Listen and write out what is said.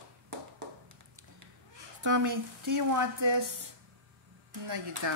Stormy, do you want this? No, you don't.